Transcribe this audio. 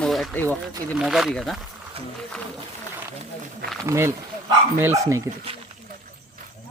ఇగో ఇది మొగది కదా, male snake ఇది.